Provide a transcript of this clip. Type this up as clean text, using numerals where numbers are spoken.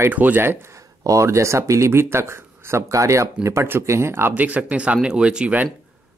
हो जाए और जैसा पीलीभीत तक सब कार्य आप निपट चुके हैं। आप देख सकते हैं सामने OHE van.